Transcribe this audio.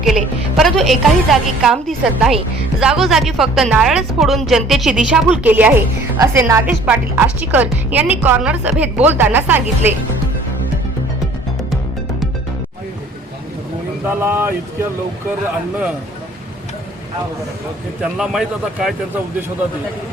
केले, परंतु एकाही जागी काम दिसत नाही. जागोजागी फक्त नारळच फोडून जनतेची दिशाभूल केली आहे, असे नागेश पाटील आष्टीकर यांनी कॉर्नर सभेत बोलताना सांगितले. गोविंदाला इतक्या लवकर आणणं हे त्यांना माहीत आता काय त्यांचा उद्देश होता ते.